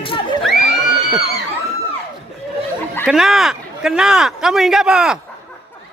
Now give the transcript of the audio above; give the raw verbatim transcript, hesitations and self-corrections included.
Kena, kena. Kamu hinggap apa?